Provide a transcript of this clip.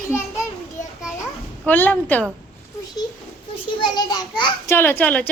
করলাম তো। খুশি খুশি বলে ডাকো। চলো চলো।